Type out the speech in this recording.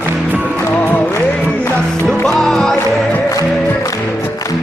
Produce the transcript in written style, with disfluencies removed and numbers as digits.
Новий наступає.